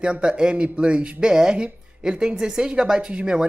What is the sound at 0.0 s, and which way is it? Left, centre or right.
Speech, centre.